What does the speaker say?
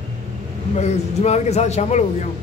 जमात के साथ शामिल हो गया हूँ।